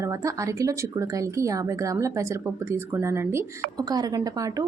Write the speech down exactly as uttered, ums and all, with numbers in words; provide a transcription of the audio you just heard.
తర్వాత అరకిలో చిక్కుడుకాయలకి యాభై గ్రాముల పెసరపప్పు తీసుకున్నానండి. ఒక అరగంట పాటు.